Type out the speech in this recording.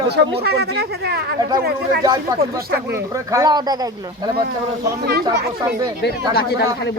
ময়ূরকণ্ঠী এটা উড়ে উড়ে যায়, পাখির বাচ্চাগুলো ধরে খায়। তাহলে বাচ্চাগুলো সবাই মিলে চারপাশ আনবে। গাছের ডালে।